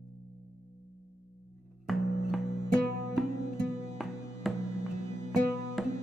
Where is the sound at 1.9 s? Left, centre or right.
Centre.